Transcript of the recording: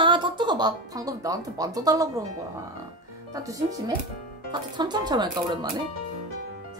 타투가 막 방금 나한테 만져달라 그러는 거야. 타투 심심해? 타투 참참참 할까 오랜만에?